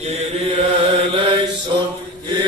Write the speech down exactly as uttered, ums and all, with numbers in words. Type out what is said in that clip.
Kyrie eleison.